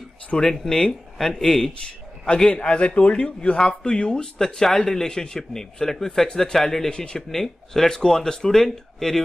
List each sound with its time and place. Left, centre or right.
0.4 s speech: centre
1.9 s a sound: centre
2.5 s speech: left